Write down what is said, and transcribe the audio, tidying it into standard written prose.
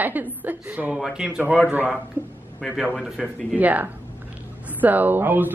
So I came to Hard Rock. Maybe I'll win the 50 here. Yeah. So I was